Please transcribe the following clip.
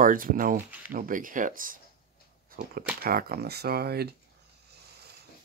Cards, but no big hits. So we'll put the pack on the side.